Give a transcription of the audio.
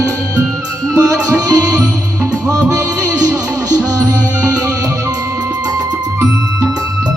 মাঝি ভবের সংসারে।